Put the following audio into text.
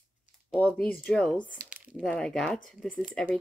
All these drills that I got. This is every